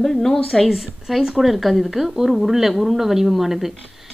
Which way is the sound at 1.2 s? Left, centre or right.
Centre.